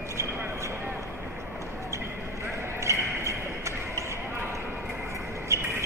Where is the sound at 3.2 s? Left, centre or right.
Right.